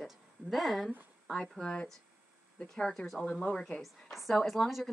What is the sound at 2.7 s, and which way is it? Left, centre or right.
Speech, centre.